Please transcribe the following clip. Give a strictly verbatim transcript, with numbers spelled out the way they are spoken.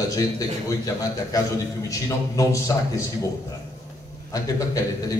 La gente che voi chiamate a caso di Fiumicino non sa che si vota, anche perché le televisioni